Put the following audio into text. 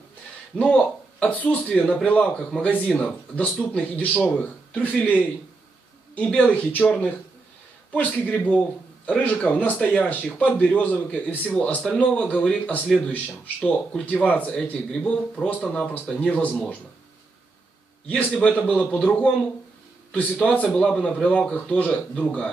Но отсутствие на прилавках магазинов доступных и дешевых трюфелей, и белых, и черных, польских грибов, рыжиков настоящих, подберезовиков и всего остального говорит о следующем, что культивация этих грибов просто-напросто невозможна. Если бы это было по-другому, то ситуация была бы на прилавках тоже другая.